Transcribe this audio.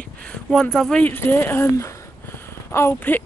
Once I've reached it, I'll pick.